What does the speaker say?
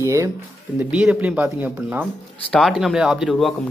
இந்த பி ரெப்லையும் பார்த்தீங்க அப்படின்னா ஸ்டார்டிங் நம்மளே ஆப்ஜெக்ட் உருவாக்க முடியாது.